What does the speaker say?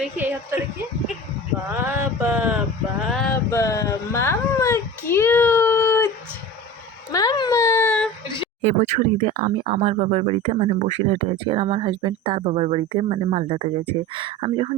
দেখি এই হাতটা দেখি। বাবা বাবা, মাম্মা কিউট মাম্মা। এবছর ঈদে আমি আমার বাবার বাড়িতে মানে বসিরহাটে আছি, আর আমার হাজব্যান্ড তার বাবার বাড়িতে মানে মালদাতে গেছে। আমি যখন।